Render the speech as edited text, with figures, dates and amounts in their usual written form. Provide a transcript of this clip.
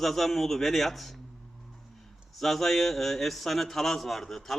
Zaza'nın oğlu Veliyat. Zaza'yı efsane Talaz vardı.